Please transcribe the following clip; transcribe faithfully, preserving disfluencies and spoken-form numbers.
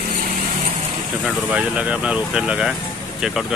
इसमें अपना door visor लगा है, अपना रोफेल लगा है, चेकआउट कर।